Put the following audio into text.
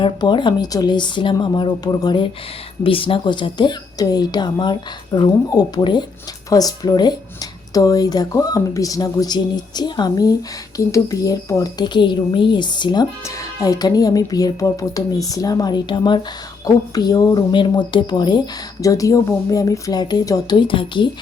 তারপর আমি চলে এসেছিলাম আমার ওপর ঘরের বিছনা গোছাতে। তো এইটা আমার রুম ওপরে ফার্স্ট ফ্লোরে। তো এই দেখো আমি বিছনা গুছিয়ে নিচ্ছি। আমি কিন্তু বিয়ের পর থেকে এই রুমেই এসেছিলাম, এখানেই আমি বিয়ের পর প্রথম এসেছিলাম। আর এটা আমার খুব প্রিয় রুমের মধ্যে পড়ে। যদিও বোম্বে আমি ফ্ল্যাটে যতই থাকি।